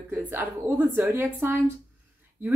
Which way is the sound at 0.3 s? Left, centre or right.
Right.